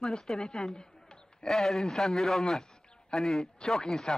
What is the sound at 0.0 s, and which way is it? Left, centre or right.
A man's voice, centre.